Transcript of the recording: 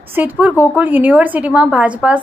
સિદ્ધપુર ગોકુલ યુનિવર્સિટીમાં ભાજપા.